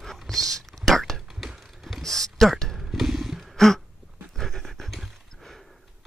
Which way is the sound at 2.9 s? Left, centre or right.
Centre.